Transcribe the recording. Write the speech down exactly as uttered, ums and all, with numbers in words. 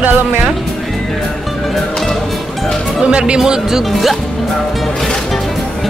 Dalamnya lumer di mulut juga.